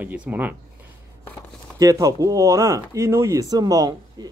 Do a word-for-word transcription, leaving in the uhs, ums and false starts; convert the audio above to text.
gì số mong nè. Chế thầu của ô nè, inu gì số mong.